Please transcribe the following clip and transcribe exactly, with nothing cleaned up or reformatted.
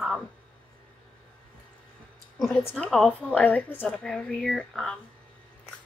Um, but it's not awful. I like the setup I have over here. Um,